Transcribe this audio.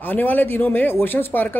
आने वाले दिनों में ओशन स्पार्कल।